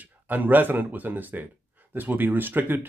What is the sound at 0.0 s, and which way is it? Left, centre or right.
Speech, right.